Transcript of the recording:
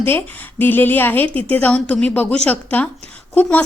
दिलेली आहे, तिथे जाऊन तुम्ही बघू शकता. खूप मस्त.